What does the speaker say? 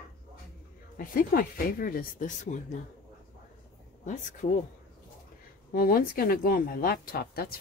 I think my favorite is this one, though. That's cool. Well, one's going to go on my laptop, that's